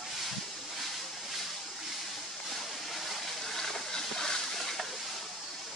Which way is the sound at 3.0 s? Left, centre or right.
Centre.